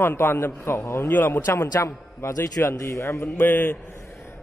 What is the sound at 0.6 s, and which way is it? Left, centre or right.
Speech, left.